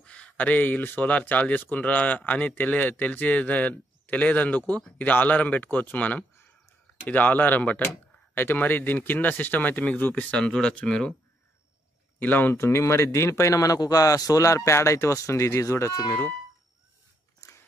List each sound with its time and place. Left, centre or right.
0.0 s speech: centre
12.2 s speech: left
17.4 s biting: left